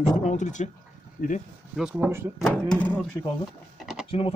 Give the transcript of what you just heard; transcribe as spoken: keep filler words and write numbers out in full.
altı litre idi. Biraz kullanmıştı. Yine az bir şey kaldı. Şimdi motor